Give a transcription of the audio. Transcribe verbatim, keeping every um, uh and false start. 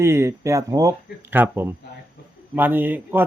แปดหก ครับผม มานี้ก็